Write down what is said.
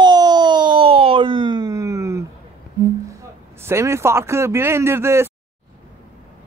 Gol! Semih farkı 1'e indirdi.